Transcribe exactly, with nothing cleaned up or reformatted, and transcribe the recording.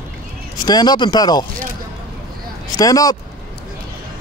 Stand up and pedal. Stand up.